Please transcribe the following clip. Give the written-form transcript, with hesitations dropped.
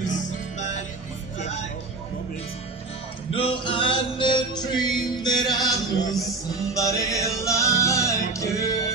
Somebody like you. No, I never dreamed that I was somebody like you.